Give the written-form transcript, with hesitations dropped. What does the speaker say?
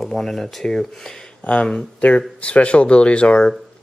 1 and a 2. Their special abilities are